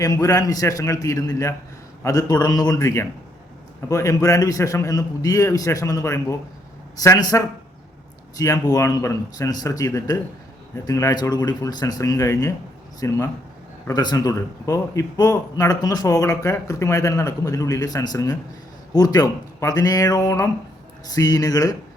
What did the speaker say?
എമ്പുരാൻ വിശേഷങ്ങൾ തീരുന്നില്ല, അത് തുടർന്നുകൊണ്ടിരിക്കുകയാണ്. അപ്പോൾ എമ്പുരാന്റെ വിശേഷം എന്ന് പുതിയ വിശേഷം എന്ന് പറയുമ്പോൾ സെൻസർ ചെയ്യാൻ പോവുകയാണെന്ന് പറഞ്ഞു. സെൻസർ ചെയ്തിട്ട് തിങ്കളാഴ്ചയോടുകൂടി ഫുൾ സെൻസറിങ് കഴിഞ്ഞ് സിനിമ പ്രദർശനം തുടരും. അപ്പോൾ ഇപ്പോൾ നടക്കുന്ന ഷോകളൊക്കെ കൃത്യമായി തന്നെ നടക്കും. അതിന്റെ ഉള്ളിൽ സെൻസറിങ് പൂർത്തിയാവും. 17ഓളം സീനുകൾ.